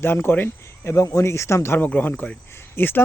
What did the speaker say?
দান করেন এবং উনি ইসলাম ধর্ম গ্রহণ করেন। ইসলাম।